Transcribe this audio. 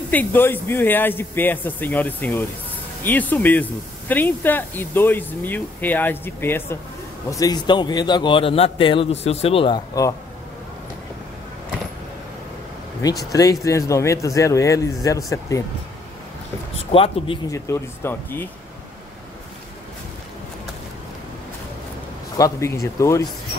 32 mil reais de peça, senhoras e senhores. Isso mesmo, 32 mil reais de peça. Vocês estão vendo agora na tela do seu celular, ó. 23 390 0L 070. Os quatro bicos injetores estão aqui. Os quatro bicos injetores.